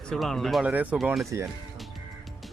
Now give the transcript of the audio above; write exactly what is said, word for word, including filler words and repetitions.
ഇത് വളരെ സുഖമാണ് ചെയ്യാൻ.